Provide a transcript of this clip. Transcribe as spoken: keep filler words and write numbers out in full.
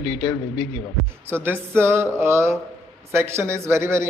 Detail will be given. So this uh, uh, section is very very